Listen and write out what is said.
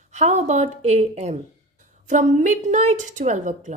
How about AM? From midnight 12 o'clock.